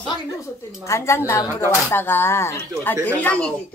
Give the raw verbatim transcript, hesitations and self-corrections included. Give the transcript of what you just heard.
간장 담으러 왔다가 아 된장이지.